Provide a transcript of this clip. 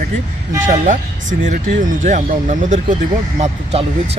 থাকি। ইনশাল্লাহ সিনিয়রিটি অনুযায়ী আমরা অন্যান্যদেরকেও দিব। মাত্র চালু হয়েছে।